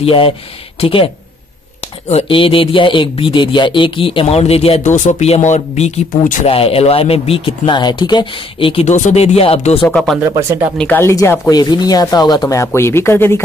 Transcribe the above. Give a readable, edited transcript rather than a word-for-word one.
दिया है, ठीक है, ए दे दिया है, एक बी दे दिया है, ए की अमाउंट दे दिया है 200 PM और बी की पूछ रहा है एलॉय में बी कितना है, ठीक है, ए की 200 दे दिया, अब 200 का 15% आप निकाल लीजिए, आपको ये भी नहीं आता होगा तो मैं आपको ये भी करके दिखा।